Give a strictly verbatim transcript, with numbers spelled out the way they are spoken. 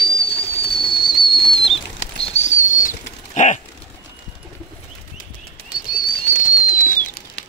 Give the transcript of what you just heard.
(no speech)